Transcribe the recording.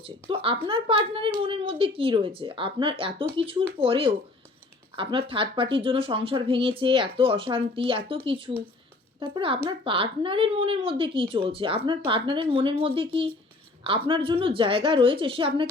তো আপনার পার্টনারের মনের মধ্যে কি রয়েছে? আপনার এত কিছুর পরেও আপনার থার্ড পার্টির জন্য সংসার ভেঙেছে, এত অশান্তি, এত কিছু, তারপরে আপনার পার্টনারের মনের মধ্যে কি চলছে? আপনার পার্টনারের মনের মধ্যে কি আপনার জন্য জায়গা রয়েছে? সে আপনাকে